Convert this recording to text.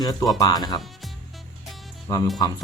เนื้อตัวปลานะครับ ว่ามีความ